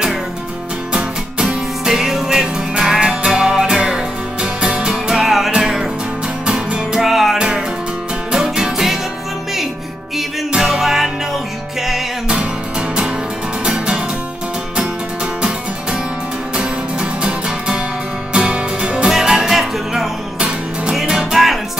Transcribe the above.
Stay away from my daughter, marauder, marauder. Don't you take up for me, even though I know you can. Well, I left alone in a violent